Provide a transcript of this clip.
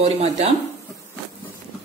കോരി മാറ്റാം.